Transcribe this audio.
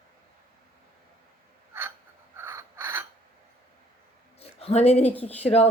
Hanede iki kişi rahat.